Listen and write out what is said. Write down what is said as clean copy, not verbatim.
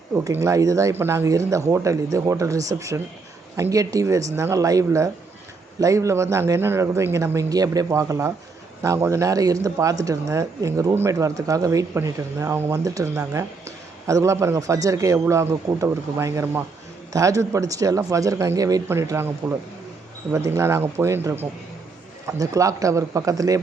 ஓகேங்களா? இதுதான் இப்போ நாங்கள் இருந்த ஹோட்டல். இது ஹோட்டல் ரிசப்ஷன். அங்கேயே டிவி வச்சுருந்தாங்க. லைவில் வந்து அங்கே என்ன நடக்குதோ இங்கே நம்ம இங்கேயே அப்படியே பார்க்கலாம். நான் கொஞ்சம் நேரம் இருந்து பார்த்துட்டு இருந்தேன். எங்கள் ரூம்மேட் வரதுக்காக வெயிட் பண்ணிகிட்டு இருந்தேன். அவங்க வந்துட்டு இருந்தாங்க. அதுக்குள்ளே பாருங்கள், ஃபஜருக்கே எவ்வளோ அங்கே கூட்டம் இருக்குது பயங்கரமாக. தஹஜுத் படிச்சுட்டு எல்லாம் ஃபஜருக்கு அங்கேயே வெயிட் பண்ணிட்டுறாங்க போல். பார்த்தீங்களா, நாங்கள் போயின்ட்டுருக்கோம். அந்த கிளாக் டவர் பக்கத்துலேயே.